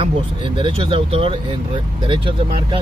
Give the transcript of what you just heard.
Ambos, en derechos de autor, en derechos de marca.